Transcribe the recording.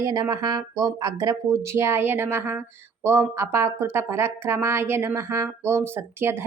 నమః. ఓం అగ్రపూజ్యాయ నమః. ఓం అపాకృత పరాక్రమాయ నమః. ఓం సత్యధ.